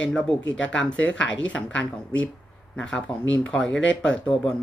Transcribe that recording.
ระบุกิจกรรมซื้อขายที่สำคัญของ WIF นะครับของ meme coin ก็ได้เปิดตัวบน